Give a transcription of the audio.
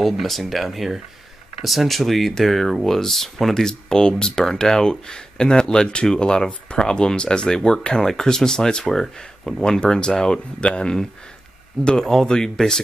Bulb missing down here. Essentially, there was one of these bulbs burnt out, and that led to a lot of problems as they work kind of like Christmas lights, where when one burns out, then all the basic